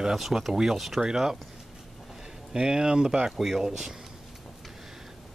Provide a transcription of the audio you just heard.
That's with the wheels straight up and the back wheels.